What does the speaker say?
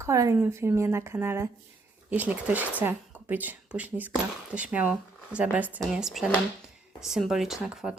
Kolejnym filmie na kanale. Jeśli ktoś chce kupić puśliska, to śmiało, za bezcenie sprzedam. Symboliczna kwota.